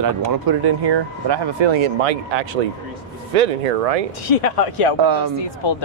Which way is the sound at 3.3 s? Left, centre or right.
Right.